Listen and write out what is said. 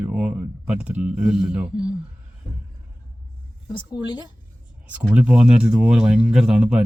പറ്റത്തില്ല, ഇതില്ലല്ലോ. സ്കൂളിൽ പോകാൻ നേരത്തെ ഇതുപോലെ ഭയങ്കര തണുപ്പായിരിക്കും.